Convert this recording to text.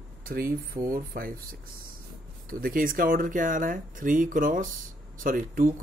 3 4 5 6। तो देखिए इसका ऑर्डर क्या आ रहा है, 2 ×